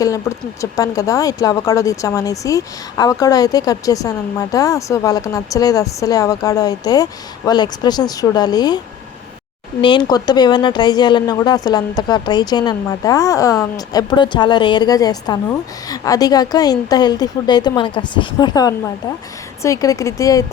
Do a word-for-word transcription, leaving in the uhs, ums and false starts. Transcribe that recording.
వెళ్ళినప్పుడు చెప్పాను కదా ఇట్లా అవకాడో తెచ్చామనేసి. అవకాడో అయితే కట్ చేశాను అనమాట. సో వాళ్ళకి నచ్చలేదు అస్సలే అవకాడో అయితే. వాళ్ళ ఎక్స్ప్రెషన్స్ చూడాలి. నేను కొత్తవి ఏమైనా ట్రై చేయాలన్నా కూడా అసలు అంతగా ట్రై చేయను అనమాట. ఎప్పుడో చాలా రేర్గా చేస్తాను. అది కాక ఇంత హెల్తీ ఫుడ్ అయితే మనకు అస్సలు పడవు అనమాట. సో ఇక్కడ కృతి అయితే.